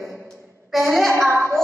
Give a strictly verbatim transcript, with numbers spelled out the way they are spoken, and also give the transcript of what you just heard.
पहले आपको।